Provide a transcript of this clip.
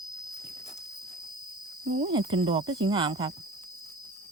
โอ้ยเห็นขึ้นดอกก็สีงามค่ะ